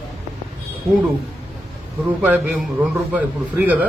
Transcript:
కూడు రూపాయి బియ్యం 2 రూపాయలు ఇప్పుడు ఫ్రీ కదా.